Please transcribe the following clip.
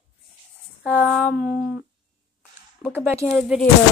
Welcome back to another video.